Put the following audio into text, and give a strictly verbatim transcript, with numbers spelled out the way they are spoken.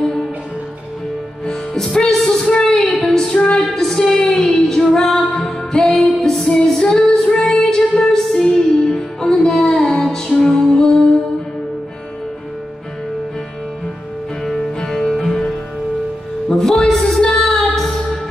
Its bristles scrape and strike the stage. Rock, paper, scissors, rage and mercy on the natural world. My voice is not.